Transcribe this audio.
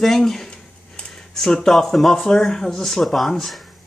Thing slipped off the muffler. Those are slip-ons.